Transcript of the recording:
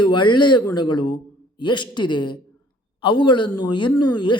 ಒಳ್ಳೆಯ ಗುಣಗಳು ಎಷ್ಟಿದೆ, ಅವುಗಳನ್ನು ಇನ್ನೂ.